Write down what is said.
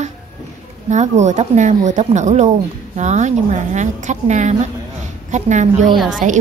Nó vừa tóc nam vừa tóc nữ luôn. Đó, nhưng mà khách nam á, khách nam vô là sẽ yêu.